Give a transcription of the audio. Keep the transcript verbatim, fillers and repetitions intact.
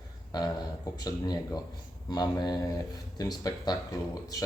e, poprzedniego. Mamy w tym spektaklu trzech